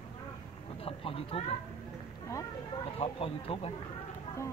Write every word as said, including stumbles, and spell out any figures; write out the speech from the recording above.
គាត់ថតផុស YouTube ហ៎ គាត់ថតផុស YouTube ហ៎?